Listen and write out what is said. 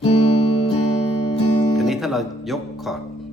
คราวนี้ถ้าเรายกคอร์ด